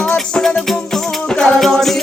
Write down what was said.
ఆత్మలనుకుంటూ కలలోని.